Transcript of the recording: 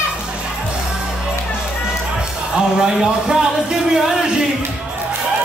All right, y'all. Crowd, let's give me your energy.